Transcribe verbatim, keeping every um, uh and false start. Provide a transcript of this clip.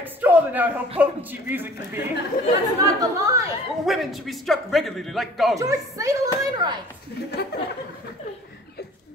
Extraordinary how potent cheap music can be. That's not the line. Women should be struck regularly like gongs. George, say the line right.